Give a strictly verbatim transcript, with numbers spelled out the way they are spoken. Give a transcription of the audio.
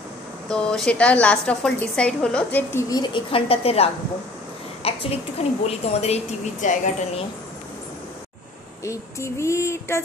তো সেটা last of all decide হলো যে টিভির এখানটাতে রাখবো। অ্যাকচুয়ালি একটুখানি বলি তোমাদের এই টিভির জায়গাটা নিয়ে। এই টিভিটা।